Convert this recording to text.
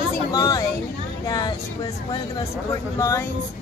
Amazing mine that was one of the most important mines.